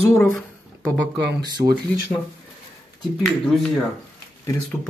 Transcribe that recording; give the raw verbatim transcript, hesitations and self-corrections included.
По бокам все отлично. Теперь, друзья, переступаем.